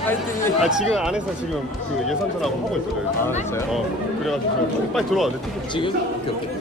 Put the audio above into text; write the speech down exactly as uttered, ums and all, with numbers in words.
아, 지금 안에서 지금 그 예선전하고 하고 있거든. 아, 있어요? 어, 그래가지고 지금 빨리 들어와. 내 티켓. 지금? 오케이, 오케이.